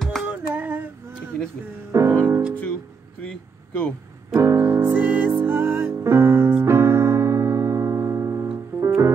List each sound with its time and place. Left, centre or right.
0.0 s female singing: centre
0.3 s female singing: right
1.9 s music: right
3.2 s speech: centre
4.4 s music: right